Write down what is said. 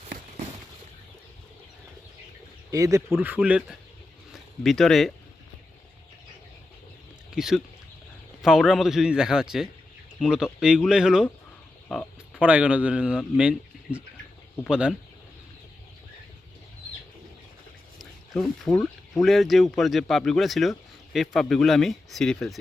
এই যে পুরুষ ফুলের ভিতরে কিছু পাউডারের মতো কিছু জিনিস দেখা যাচ্ছে, মূলত এইগুলোই হলো পরাগায়নের জন্য মেইন উপাদান। তো ফুলের যে উপরে যে পাপড়িগুলো ছিল, এই পাপড়িগুলো আমি ছিঁড়ে ফেলছি।